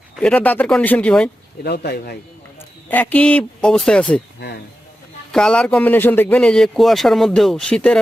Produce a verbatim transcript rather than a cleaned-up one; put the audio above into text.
এটা দাঁতের কন্ডিশন কি ভাই? এটাও তাই ভাই। একই অবস্থায় আছে। হ্যাঁ। কালার কম্বিনেশন দেখবেন, এই যে কুয়াশার মধ্যেও শীতের।